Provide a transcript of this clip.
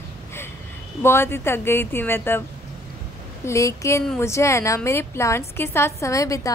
बहुत ही थक गई थी मैं तब। लेकिन मुझे है ना मेरे प्लांट्स के साथ समय बिताना।